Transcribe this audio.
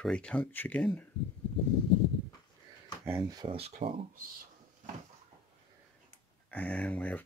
Coach again, and first class. And we have